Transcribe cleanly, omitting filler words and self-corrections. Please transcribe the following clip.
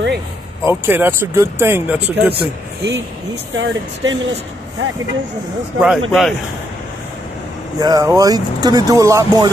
Okay, that's a good thing. That's a good thing. He started stimulus packages and he'll start them again. Right. Yeah, well, he's going to do a lot more.